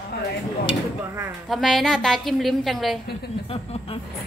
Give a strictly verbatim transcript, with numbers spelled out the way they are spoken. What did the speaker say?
ทำไมหน้าตาจิ้มลิ้มจังเลย